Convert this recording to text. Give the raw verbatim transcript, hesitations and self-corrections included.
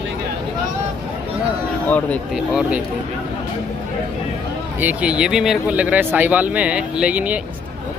और देखते और देखते एक ये ये भी मेरे को लग रहा है साहिवाल में है, लेकिन ये।